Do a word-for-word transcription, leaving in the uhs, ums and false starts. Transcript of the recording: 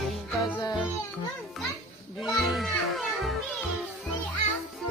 Mumtazah di.